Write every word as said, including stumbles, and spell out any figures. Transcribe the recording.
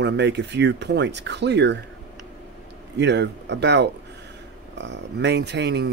To make a few points clear, you know, about uh, maintaining.